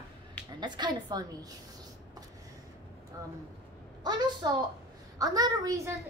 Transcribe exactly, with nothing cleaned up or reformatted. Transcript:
And that's kind of funny. Um, and also, another reason.